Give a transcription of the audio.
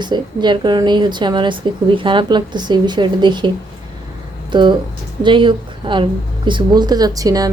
যার কারণেই হচ্ছে আমার আজকে খুবই খারাপ লাগতেছে এই বিষয়টা দেখে। তো যাই হোক, আর কিছু বলতে চাচ্ছি না।